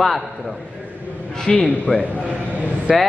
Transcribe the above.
4, 5, 6.